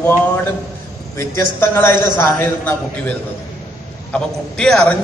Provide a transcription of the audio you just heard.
ഒരുപാട് വ്യത്യസ്തങ്ങളായ സാഹചര്യത്തിലാണ് കുട്ടി വരുന്നത്. അപ്പൊ കുട്ടിയെ അറിഞ്ഞു.